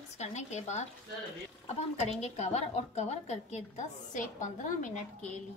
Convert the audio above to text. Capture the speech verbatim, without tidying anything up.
Mix करने के बाद अब हम करेंगे कवर और कवर करके दस से पंद्रह मिनट के लिए।